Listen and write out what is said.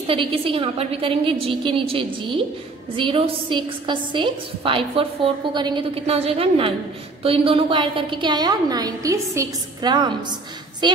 तरीके से यहाँ पर भी करेंगे, जी के नीचे जी, 0 6 का 6, 5 और 4 को करेंगे तो कितना हो जाएगा 9। तो इन दोनों को ऐड करके क्या आया 96 ग्राम्स। सेम।